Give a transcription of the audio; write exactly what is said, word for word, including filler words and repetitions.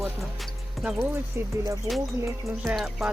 На вулиці біля вуглів, ну вже.